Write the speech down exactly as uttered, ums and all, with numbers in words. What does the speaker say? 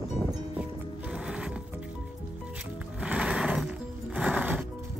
(no speech)